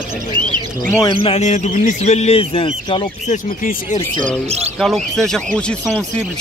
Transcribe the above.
المهم ما علينا. بالنسبة les ins calopsitte ما كاينش إرسال. Calopsitte اخوتي sensible.